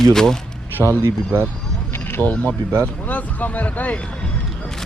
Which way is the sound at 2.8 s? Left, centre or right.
Left.